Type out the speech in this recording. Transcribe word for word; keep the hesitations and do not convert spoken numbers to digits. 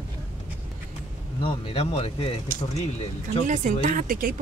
No, mira, amor, es que es, que es horrible el Camila, choque que hubo ahí. Sentate, que hay.